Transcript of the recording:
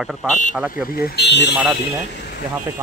Water park, हालांकि अभी ये निर्माणाधीन है, यहाँ पे।